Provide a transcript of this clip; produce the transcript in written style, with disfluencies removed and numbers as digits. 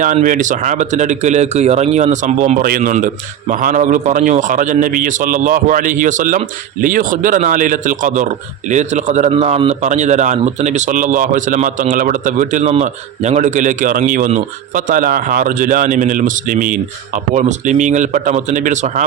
വേണ്ടി സഹാബത്തിന്റെ അടുക്കലേക്ക് ഇറങ്ങി വന്ന സംഭവം പറയുന്നുണ്ട്. മഹാനവറുകൾ പറഞ്ഞു, ഖറജ നബി സല്ലല്ലാഹു അലൈഹി വസല്ലം ലിയുഖ്ബിറനാ ലൈലത്തുൽ ഖദർ, ലൈലത്തുൽ ഖദർ എന്നാണെന്ന് പറഞ്ഞു തരാൻ മുത്തുനബി സല്ലല്ലാഹു അലൈഹി വസല്ലം തങ്ങൾ അവിടുത്തെ വീട്ടിൽ നിന്ന് ഞങ്ങളുടെ അടുക്കലേക്ക് ഇറങ്ങി വന്നു. ഫതലാഹ റജുലാനി മിനൽ മുസ്ലിമീൻ, അപ്പോൾ മുസ്ലിമീങ്ങളിൽപ്പെട്ട മുത്തുനബിയുടെ.